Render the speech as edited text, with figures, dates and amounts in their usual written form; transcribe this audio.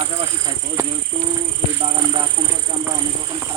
পাশাপাশি থাকবো, যেহেতু এই বাগানটা সম্পর্কে আমরা অনেক রকম খারাপ।